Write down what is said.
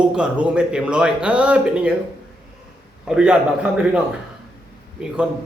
ก็รู้ไม่เต็มร้อย เออ เป็นอิหยัง ขออนุญาตบางคำด้วยพี่น้อง มีคน